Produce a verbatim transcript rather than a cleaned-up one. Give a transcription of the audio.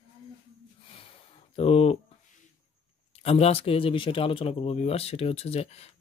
তো আমরা আজকে যে বিষয়টা আলোচনা করবো ভিউয়ার্স, সেটা হচ্ছে যে